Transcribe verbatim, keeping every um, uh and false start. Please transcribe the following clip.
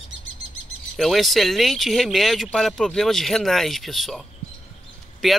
É um excelente remédio para problemas renais, pessoal. Pedra.